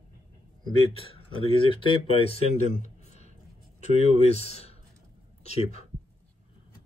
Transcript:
Bit adhesive tape I send in to you with chip.